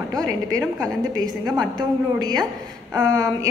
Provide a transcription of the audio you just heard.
மாட்டோம். ரெண்டு பேரும் கலந்து பேசுங்க. மற்றவங்களுடைய.